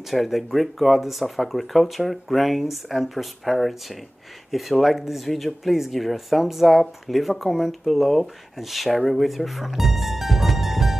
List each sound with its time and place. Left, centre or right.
0.1 s speech: centre